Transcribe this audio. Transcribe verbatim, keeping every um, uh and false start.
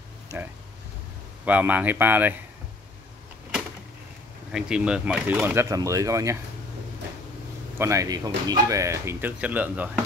Đấy. Vào màng HEPA đây. Thanh timer mọi thứ còn rất là mới các bác nhé. Con này thì không phải nghĩ về hình thức chất lượng rồi.